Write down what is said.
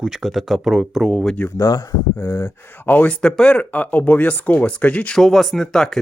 Кучка така проводів. Да? А ось тепер обов'язково скажіть, що у вас не так.